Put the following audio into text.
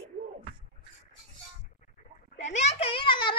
Tenían que ir a agarrar.